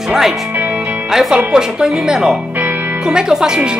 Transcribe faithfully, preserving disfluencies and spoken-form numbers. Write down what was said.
Slide. Aí eu falo, poxa, eu tô em Mi menor. Como é que eu faço um